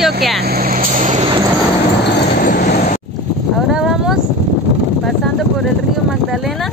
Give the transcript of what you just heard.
Antioquia. Ahora vamos pasando por el río Magdalena.